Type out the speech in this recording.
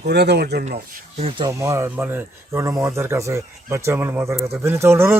করে দেওয়ার জন্য বিনীত মানে ইউএনও মহোদয়ের কাছে বা চেয়ারম্যান মহোদয়ের কাছে বিনীত অনুরোধ।